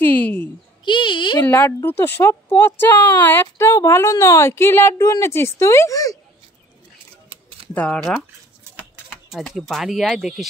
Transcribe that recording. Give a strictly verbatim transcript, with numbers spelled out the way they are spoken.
কি কি এই লাড্ডু তো সব পচা, একটাও ভালো নয়। কি লাড্ডু এনেছিস তুই? দাঁড়া, আজকে বাড়ি আয়, দেখিস।